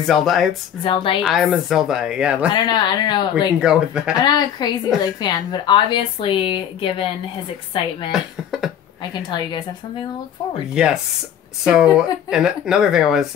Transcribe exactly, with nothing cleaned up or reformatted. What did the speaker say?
Zeldaites? Zeldaites. I'm a Zeldaite, yeah. I don't know. I don't know. like, We can go with that. I'm not a crazy like fan, but obviously, given his excitement, I can tell you guys have something to look forward to. Yes. So, and another thing I want to